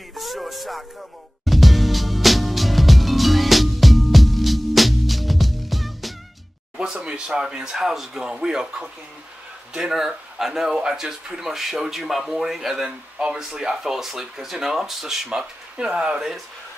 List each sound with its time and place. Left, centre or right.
0.1 s speech: centre
1.4 s music: centre
6.8 s speech: centre
15.8 s speech: centre